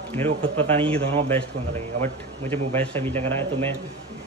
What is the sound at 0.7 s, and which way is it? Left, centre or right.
Speech, right.